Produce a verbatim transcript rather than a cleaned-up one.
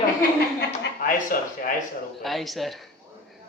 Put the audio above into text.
Eicher છે, Eicher ઉપર. આઈ sir.